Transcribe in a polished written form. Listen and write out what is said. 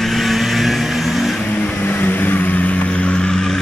(no speech)